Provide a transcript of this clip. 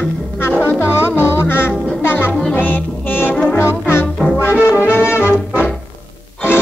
หักโทโสโมหะสละกิเลสเหตุลุ่มหลงทางปวง